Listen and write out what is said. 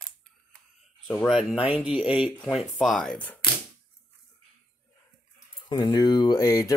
So we're at 98.5. I'm going to do a